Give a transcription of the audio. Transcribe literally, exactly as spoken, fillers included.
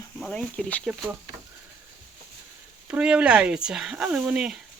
Маленькі ріжки про... проявляються, але вони.